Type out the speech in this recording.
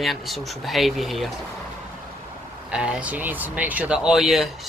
Antisocial behaviour here. So you need to make sure that all your